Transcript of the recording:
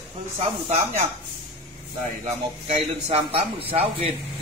Thứ 68 nha. Đây là một cây linh sam 86 ghim.